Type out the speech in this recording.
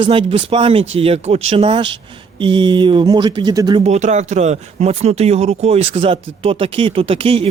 Знають без пам'яті, як «Отче наш», і можуть підійти до любого трактора, мацнути його рукою і сказати: то такий, то такий. І